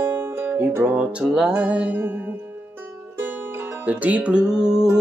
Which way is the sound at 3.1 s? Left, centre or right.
Right.